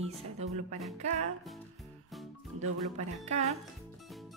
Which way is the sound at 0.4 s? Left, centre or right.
Centre.